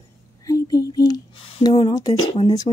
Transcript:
Hi, baby. No, not this one. This one.